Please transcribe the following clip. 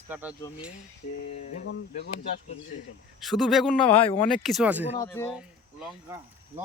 কাটা জমি, সে বেগুন চাষ করছে। শুধু বেগুন না ভাই, অনেক কিছু আছে। বেগুন আছে। এবং লঙ্কা।